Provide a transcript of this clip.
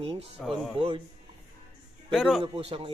On board. Pwede na po siyang.